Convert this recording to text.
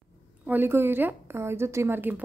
ಒಲಿಗೋಯೂರಿಯಾ ಇದು 3 ಮಾರ್ಕ್.